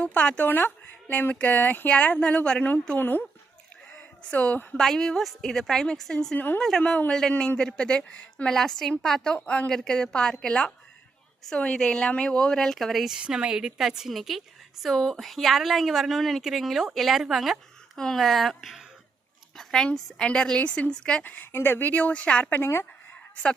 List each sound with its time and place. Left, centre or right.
0.0 s speech: centre
4.3 s speech: centre
4.8 s speech: centre
6.3 s speech: left
6.6 s a woman's voice: centre
19.5 s a woman's voice: centre
21.2 s speech: left
23.3 s speech: centre